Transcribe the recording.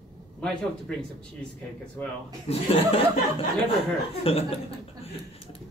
Might help to bring some cheesecake as well. Never hurts.